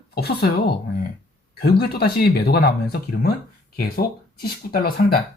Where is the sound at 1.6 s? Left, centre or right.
Left.